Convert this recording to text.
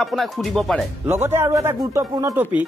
আপোনাক সুধিব পাৰে। লগতে আৰু এটা গুৰুত্বপূৰ্ণ টপিক।